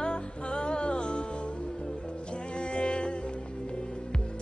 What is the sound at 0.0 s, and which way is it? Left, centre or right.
Music, left.